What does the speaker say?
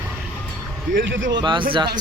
বাস যাচ্ছে।